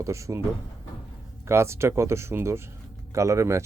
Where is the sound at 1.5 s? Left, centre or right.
Right.